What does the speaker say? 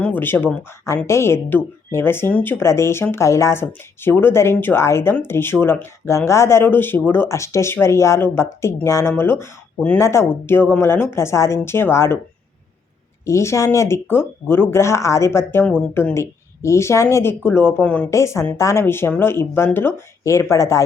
వృషభము అంటే ఎద్దు. నివసించు ప్రదేశం కైలాసం. శివుడు ధరించు ఆయుధం త్రిశూలం. గంగాధరుడు శివుడు అష్టైశ్వర్యాలు, భక్తి జ్ఞానములు, ఉన్నత ఉద్యోగములను ప్రసాదించేవాడు. ఈశాన్య దిక్కు గురుగ్రహ ఆధిపత్యం ఉంటుంది. ఈశాన్య దిక్కు లోపం ఉంటే సంతాన విషయంలో ఇబ్బందులు ఏర్పడతాయి.